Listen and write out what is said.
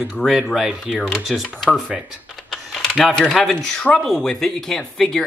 The grid right here, which is perfect. Now, if you're having trouble with it, you can't figure